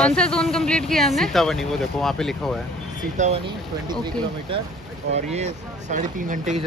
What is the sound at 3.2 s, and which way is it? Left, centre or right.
Speech, right.